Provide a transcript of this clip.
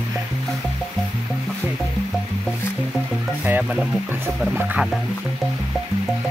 Oke. Saya menemukan sumber makanan.